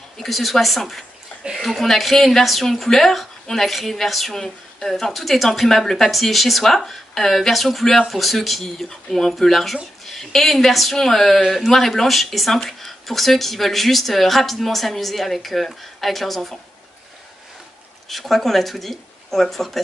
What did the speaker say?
Et que ce soit simple. Donc on a créé une version couleur, on a créé une version... Enfin, tout est imprimable papier chez soi, version couleur pour ceux qui ont un peu l'argent, et une version noire et blanche et simple pour ceux qui veulent juste rapidement s'amuser avec leurs enfants. Je crois qu'on a tout dit. On va pouvoir passer.